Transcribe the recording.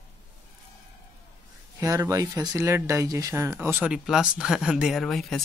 Hereby facilitate digestion, O sorry, plus না, thereby.